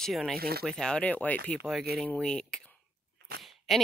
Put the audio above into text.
Too, and I think without it, white people are getting weak.